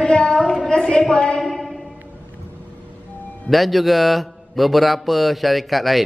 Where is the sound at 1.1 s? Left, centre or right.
Left.